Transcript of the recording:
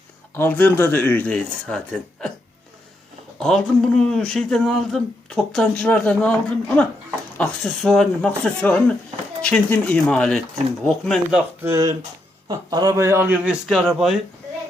Aldığımda da öyleydi zaten. Aldım bunu şeyden aldım. Toptancılardan aldım ama aksesuarını kendim imal ettim. Walkman taktım. Ha, arabayı alıyorum, eski arabayı.